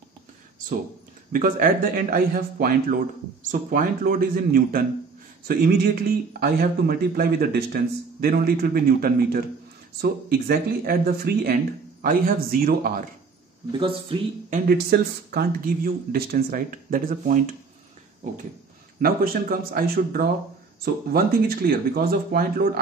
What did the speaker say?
So because at the end I have point load, so point load is in Newton. So immediately I have to multiply with the distance, then only it will be Newton meter. So exactly at the free end I have 0 R, because free end itself can't give you distance, right? That is a point. Okay. Now question comes, I should draw. So one thing is clear, because of point load,